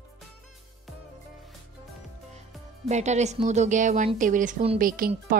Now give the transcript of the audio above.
Batter smooth हो गया है। 1 table spoon baking powder.